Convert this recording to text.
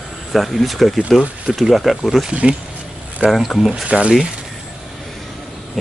Besar ini juga gitu, itu dulu agak kurus, ini sekarang gemuk sekali.